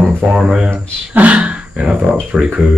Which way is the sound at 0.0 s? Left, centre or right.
Centre.